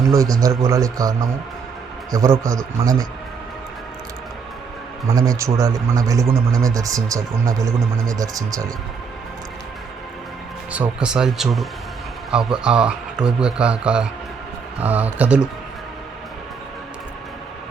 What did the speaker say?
ఈ గందరగోళాలకి కారణము ఎవరో కాదు, మనమే. మనమే చూడాలి, మన వెలుగును మనమే దర్శించాలి, ఉన్న వెలుగును మనమే దర్శించాలి. సో ఒక్కసారి చూడు, అటువైపుగా కదులు.